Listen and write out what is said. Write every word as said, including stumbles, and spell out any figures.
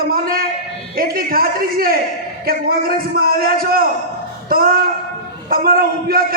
મને એટલી ખાતરી છે કે કોંગ્રેસમાં આવ્યા છો તો તમારો ઉપયોગ.